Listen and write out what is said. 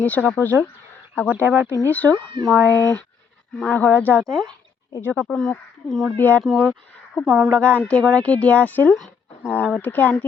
পিন্ধিছোঁ কাপোৰযোৰ। আগতে এবাৰ পিন্ধিছোঁ মই মাৰ ঘৰত যাওঁতে। এইযোৰ কাপোৰ মোক মোৰ বিয়াত মোৰ খুব মৰম লগা আণ্টি এগৰাকীয়ে দিয়া আছিল। গতিকে আণ্টি।